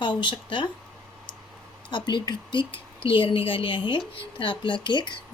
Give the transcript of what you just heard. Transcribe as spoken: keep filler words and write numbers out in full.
पाहू शकता, आपली टूथपिक क्लिअर निघाली आहे. तर आपला केक.